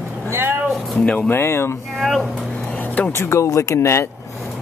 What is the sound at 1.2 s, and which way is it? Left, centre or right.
Speech, left.